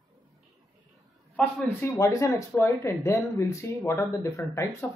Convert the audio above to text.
First we'll see what is an exploit and then we'll see what are the different types of